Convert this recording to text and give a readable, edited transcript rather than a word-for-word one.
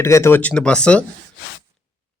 అయితే వచ్చింది బస్సు.